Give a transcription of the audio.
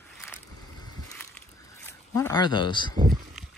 What are those?